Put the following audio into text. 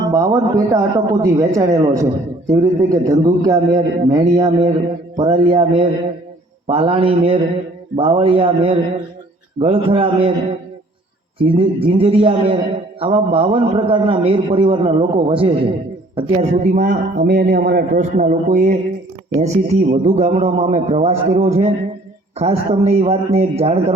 52 પેટા અટકોથી વહેંચાણેલો છે. તેવી રીતે કે ધંધુકિયા મેર, મેણિયા મેર, પરલિયા મેર, પાલાણી મેર, બાવળિયા મેર, ગળથરા મેર, ઝીંઝરિયા મેર, આવા 52 પ્રકારના મેર પરિવારના લોકો વસે છે. અત્યાર સુધીમાં અમે અને અમારા ટ્રસ્ટના લોકોએ 80થી વધુ ગામડાઓમાં અમે પ્રવાસ કર્યો છે. ખાસ તમને એ વાતની એક જાણ.